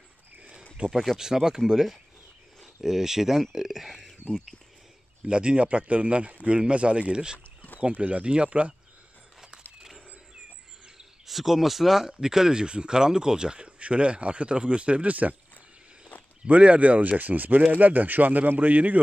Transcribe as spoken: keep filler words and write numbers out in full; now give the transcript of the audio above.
Toprak yapısına bakın böyle. Ee, şeyden e, bu ladin yapraklarından görünmez hale gelir. Komple ladin yaprağı. Sık olmasına dikkat edeceksiniz. Karanlık olacak. Şöyle arka tarafı gösterebilirsem. Böyle yerde arayacaksınız. Böyle yerlerde şu anda ben burayı yeni gördüm.